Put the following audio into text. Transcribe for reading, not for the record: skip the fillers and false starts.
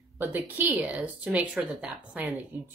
But the key is to make sure that that plan that you